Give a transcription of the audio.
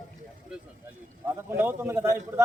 11 అవుతుంది కదా ఇప్పుడు.